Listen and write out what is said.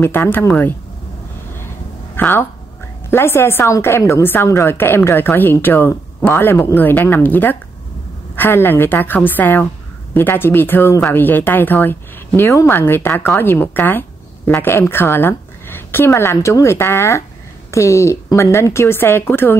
18 tháng 10. Hảo, lái xe xong, các em đụng xong rồi các em rời khỏi hiện trường, bỏ lại một người đang nằm dưới đất. Hên là người ta không sao, người ta chỉ bị thương và bị gãy tay thôi. Nếu mà người ta có gì một cái là các em khờ lắm. Khi mà làm trúng người ta thì mình nên kêu xe cứu thương.